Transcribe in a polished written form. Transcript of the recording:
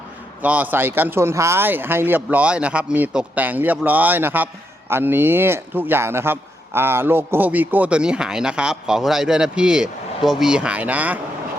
ก็ใส่กันชนท้ายให้เรียบร้อยนะครับ มีตกแต่งเรียบร้อยนะครับ อันนี้ทุกอย่างนะครับ โลโก้วีโก้ตัวนี้หายนะครับ ขอโทษด้วยนะพี่ตัว V หายนะ